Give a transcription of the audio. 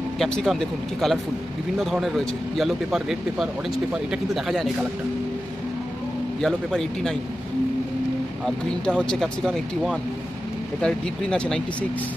Capsicum দেখুন কি colourful, বিভিন্ন ধরনের রয়েছে, yellow pepper, red pepper, orange pepper. এটা কিন্তু দেখা যায় না এই কালারটা। ইয়েলো পেপার 89, আর গ্রিনটা হচ্ছে ক্যাপসিকাম 81, এটা ডিপ গ্রিন আছে 96।